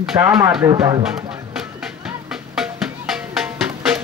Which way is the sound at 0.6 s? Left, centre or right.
Centre.